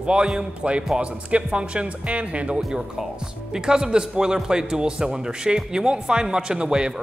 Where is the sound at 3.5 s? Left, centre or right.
Centre.